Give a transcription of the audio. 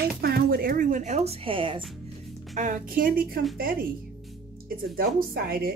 I found what everyone else has, candy confetti. It's a double-sided.